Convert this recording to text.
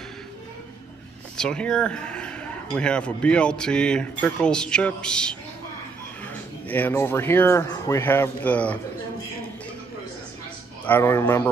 So here we have a BLT, pickles, chips, and over here we have the, I don't remember.